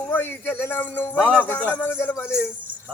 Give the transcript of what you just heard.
పోయి చెల్లెలం నువ్వు మాకు తెలవాలి.